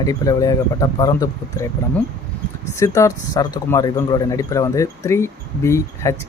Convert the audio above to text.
நடிப்பில் வெளியாகப்பட்ட பறந்து போ திரைப்படமும், சித்தார்த் சரத்குமார் இவங்களோட நடிப்பில் வந்து 3BH.